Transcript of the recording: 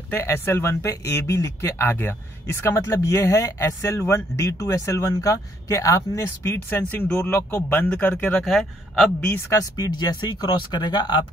SL1 पे AB लिख के आ गया। इसका मतलब ये है SL1 D2 SL1 का कि आपने speed sensing door lock को बंद करके रखा है। अब 20 का स्पीड जैसे ही क्रॉस करेगा आप।